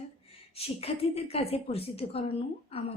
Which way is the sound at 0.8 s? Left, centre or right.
Left.